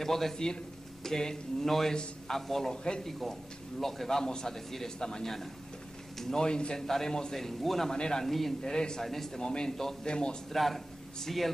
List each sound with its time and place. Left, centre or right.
0.0 s speech: centre
4.2 s speech: centre
6.1 s speech: centre
7.3 s speech: centre
8.3 s a man's voice: centre
8.7 s speech: centre
9.0 s speech: centre
9.4 s speech: centre